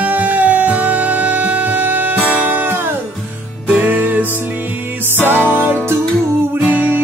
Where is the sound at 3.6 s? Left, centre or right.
Right.